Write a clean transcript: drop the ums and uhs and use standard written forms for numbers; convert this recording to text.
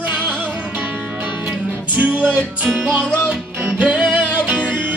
Too late tomorrow and every.